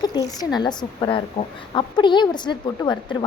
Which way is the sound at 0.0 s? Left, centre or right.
Centre.